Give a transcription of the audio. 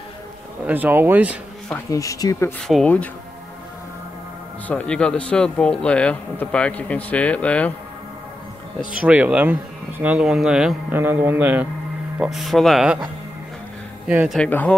As always, fucking stupid Ford. So you got the third bolt there at the back, you can see it there. There's three of them. There's another one there, another one there. But for that, yeah, take the whole